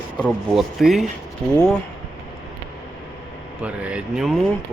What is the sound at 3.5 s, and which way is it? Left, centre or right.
Speech, centre.